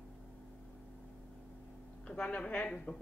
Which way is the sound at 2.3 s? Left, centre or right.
Left.